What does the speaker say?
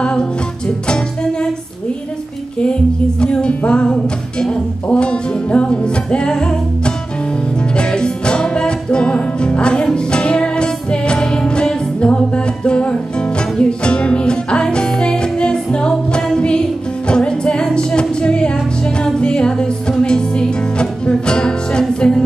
To teach the next leaders became his new vow, and all he knows that there's no back door. I am here, I'm staying, there's no back door. Can you hear me? I'm saying there's no plan B or attention to reaction of the others who may see imperfections in.